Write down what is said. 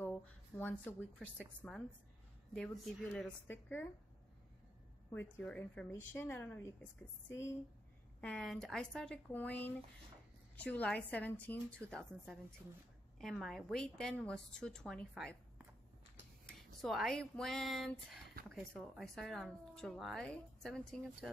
Go once a week for 6 months. They will give you a little sticker with your information. I don't know if you guys could see. And I started going July 17, 2017. And my weight then was 225. So I went, okay, so I started on July 17 of